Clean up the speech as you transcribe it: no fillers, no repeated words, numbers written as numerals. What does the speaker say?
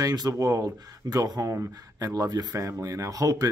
Change the world, go home and love your family. And our hope